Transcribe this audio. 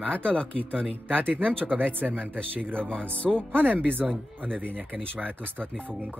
Átalakítani. Tehát itt nem csak a vegyszermentességről van szó, hanem bizony a növényeken is változtatni fogunk.